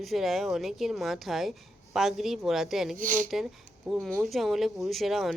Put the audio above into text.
পুরুষেরা অনেকের মাথায় পাগড়ি পরাতেন। কী পরতেন? মৌর্য আমলে পুরুষেরা।